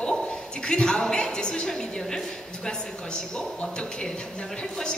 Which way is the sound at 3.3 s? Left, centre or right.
Left.